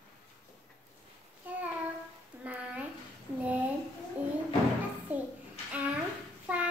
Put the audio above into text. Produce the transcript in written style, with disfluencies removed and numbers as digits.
Hello, my name is Cassie. I'm 5.